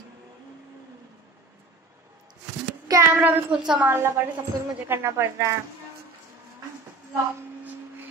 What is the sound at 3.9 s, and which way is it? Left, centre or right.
A woman's voice, right.